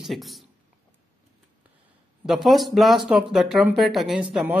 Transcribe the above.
6. The first blast of the trumpet against the